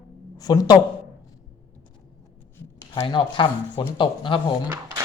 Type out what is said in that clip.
ฝนตก ภายนอกถ้ำฝนตกนะครับผม